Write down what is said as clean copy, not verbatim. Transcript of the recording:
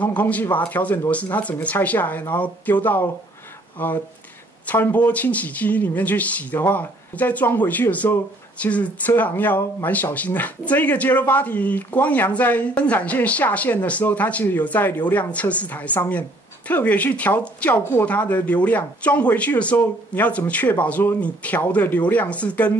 通空气阀调整螺丝，它整个拆下来，然后丢到超音波清洗机里面去洗的话，你再装回去的时候，其实车行要蛮小心的。这一个节流阀体，光阳在生产线下线的时候，它其实有在流量测试台上面特别去调校过它的流量。装回去的时候，你要怎么确保说你调的流量是跟